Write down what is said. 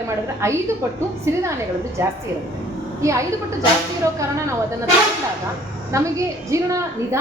ಮಾಡಿದ್ರೆ 5 ಪಟ್ಟು ಸಿರಿಧಾನ್ಯಗಳದ್ದು ಜಾಸ್ತಿ ಇರುತ್ತೆ. ಈ 5 ಪಟ್ಟು ಜಾಸ್ತಿ ಇರೋ ಕಾರಣ ನಾವು ಅದನ್ನು ತಗೊಂಡಾಗ ನಮಗೆ ಜೀರ್ಣ ನಿಧಾನ.